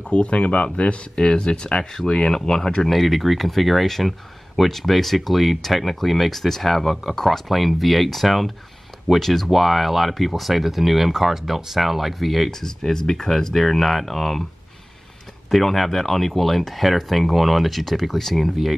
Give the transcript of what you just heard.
The cool thing about this is it's actually in 180 degree configuration, which basically technically makes this have a crossplane V8 sound, which is why a lot of people say that the new M cars don't sound like V8s, is because they're not, they don't have that unequal length header thing going on that you typically see in V8